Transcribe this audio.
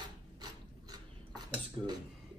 That's good.